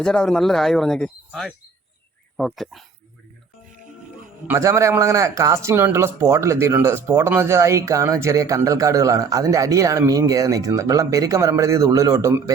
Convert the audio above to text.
ചേട്ടാ ഒരു നല്ലൊരു ഹായ് പറഞ്ഞേക്ക്. ഓക്കെ. മച്ചാൻ, നമ്മളങ്ങനെ കാസ്റ്റിങ്ങിന് വേണ്ടിയിട്ടുള്ള സ്പോട്ടിൽ എത്തിയിട്ടുണ്ട്. സ്പോട്ടെന്ന് വെച്ചാൽ ഈ കാണുന്ന ചെറിയ കണ്ടൽക്കാടുകളാണ്. അതിന്റെ അടിയിലാണ് മീൻ കയറി നിൽക്കുന്നത്. വെള്ളം പെരുക്കം വരുമ്പോഴത്തേക്ക് ഇത് ഉള്ളിലോട്ടും.